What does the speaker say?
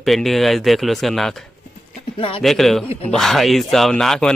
Painting है guys, देख लो इसका नाक, देख रहे हो भाई साहब, नाक में।